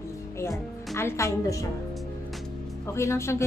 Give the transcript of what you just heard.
Ayan. Alkindo siya. Okay lang siyang